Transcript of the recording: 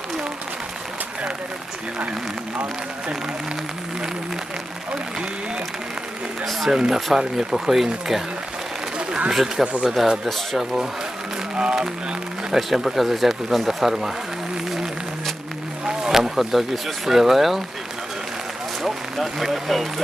Jestem na farmie po choinkę. Brzydka pogoda, deszczowo. Ja chciałem pokazać, jak wygląda farma. Tam hot dogi sprzedawają.